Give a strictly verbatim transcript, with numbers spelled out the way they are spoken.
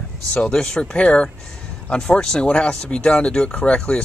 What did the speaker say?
So this repair, unfortunately, what has to be done to do it correctly is